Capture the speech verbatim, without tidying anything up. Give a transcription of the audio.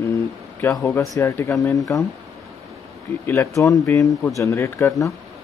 क्या होगा C R T का मेन काम? कि इलेक्ट्रॉन बीम को जनरेट करना।